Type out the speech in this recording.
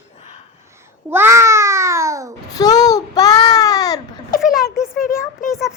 Wow! Super! If you like this video, please subscribe.